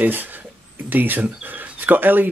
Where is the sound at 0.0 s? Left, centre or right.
Right.